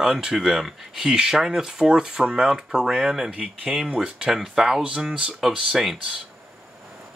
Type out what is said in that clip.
Unto them. He shineth forth from Mount Paran, and he came with 10,000s of saints.